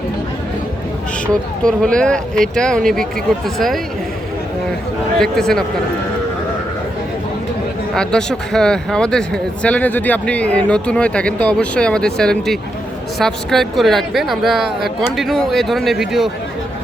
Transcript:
70 হলে এইটা উনি বিক্রি করতে চাই। দেখতেছেন আপনারা। আর দর্শক, আমাদের চ্যানেলে যদি আপনি নতুন হয়ে থাকেন তো অবশ্যই আমাদের চ্যানেলটি সাবস্ক্রাইব করে রাখবেন। আমরা কন্টিনিউ এই ধরনের ভিডিও।